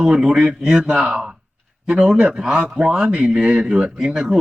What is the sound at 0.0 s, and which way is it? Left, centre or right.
A man's voice, centre.